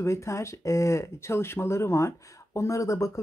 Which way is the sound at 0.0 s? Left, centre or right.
Left.